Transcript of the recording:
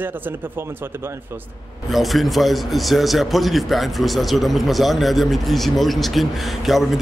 Hat das seine Performance heute beeinflusst? Ja, auf jeden Fall sehr, sehr positiv beeinflusst. Also da muss man sagen, er hat ja mit Easy Motion Skin gearbeitet.